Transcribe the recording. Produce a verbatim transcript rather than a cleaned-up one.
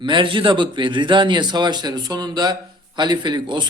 Mercidabık ve Ridaniye savaşları sonunda halifelik Osmanlı.